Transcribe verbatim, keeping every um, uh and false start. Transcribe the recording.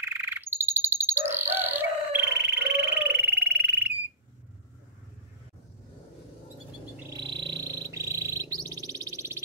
(no speech)